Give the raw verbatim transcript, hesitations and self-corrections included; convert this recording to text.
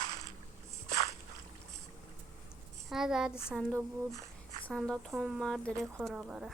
Hadi hadi sende bu sende Tom var direkt oralara.